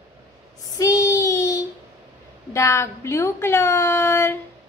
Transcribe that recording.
C. Dark blue color.